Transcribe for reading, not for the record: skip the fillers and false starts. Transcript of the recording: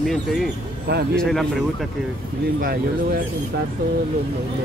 Ahí. Esa es la pregunta que... Yo le voy a contar todo lo